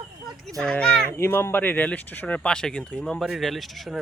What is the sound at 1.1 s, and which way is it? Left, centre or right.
Speech, left.